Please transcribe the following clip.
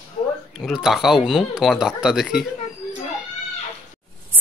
একটু তাকাও উনু, তোমার দাঁতটা দেখি।